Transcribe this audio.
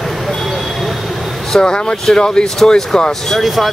So how much did all these toys cost? $35.